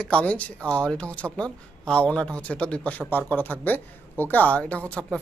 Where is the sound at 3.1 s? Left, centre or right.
Left.